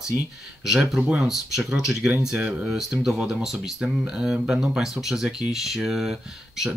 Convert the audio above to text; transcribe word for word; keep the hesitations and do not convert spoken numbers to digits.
Że próbując przekroczyć granicę z tym dowodem osobistym, będą Państwo przez jakiś,